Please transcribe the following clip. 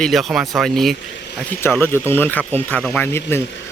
เลี้ยวเข้ามาซอยนี้ที่จอดรถอยู่ตรงนู้นครับผมถัดออกมานิดนึง